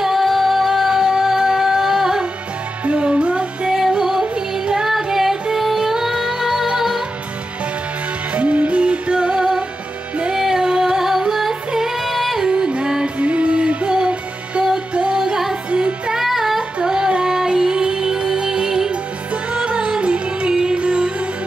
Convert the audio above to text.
両手を広げてよ。君と目を合わせうなずこう。ここがスタートライン。そばにいる。